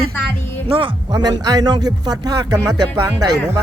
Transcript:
ตาดี เนาะ ว่าแม่นอ้ายน้องที่พลัดพรากกันมาแต่ปางใดนะวะ